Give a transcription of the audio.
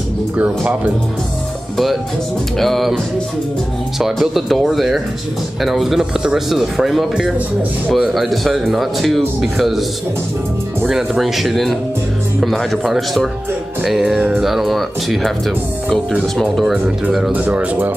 Girl popping. But so I built the door there, and I was gonna put the rest of the frame up here, but I decided not to because we're gonna have to bring shit in from the hydroponics store, and I don't want to have to go through the small door and then through that other door as well.